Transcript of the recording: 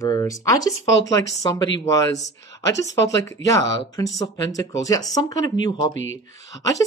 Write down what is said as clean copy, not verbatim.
I just felt like somebody was, I just felt like, yeah, Princess of Pentacles. Yeah, some kind of new hobby. I just